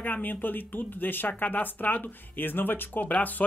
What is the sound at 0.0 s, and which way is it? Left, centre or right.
Speech, left.